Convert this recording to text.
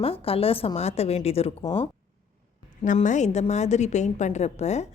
கலர்ஸை மாற்ற வேண்டியது இருக்கும். நம்ம இந்த மாதிரி பெயிண்ட் பண்ணுறப்ப.